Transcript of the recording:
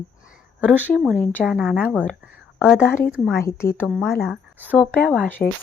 ऋषीमुनींच्या ज्ञानावर आधारित माहिती तुम्हाला सोप्या भाषेत.